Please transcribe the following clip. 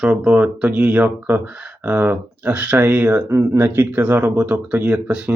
Щоб тоді як ще й не тільки заробіток, тоді як.